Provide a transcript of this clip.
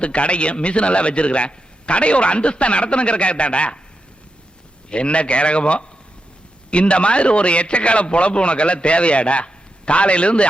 கடையும் மிஷின் எல்லாம் வச்சிருக்கிறேன். கடையை ஒரு அந்தஸ்தா நடத்தணுங்கிறக்காக தான்டா. என்ன கேரகமோ, இந்த மாதிரி ஒரு எச்சக்கால பொழப்பு உனக்கெல்லாம் தேவையாடா? காலையில இருந்து.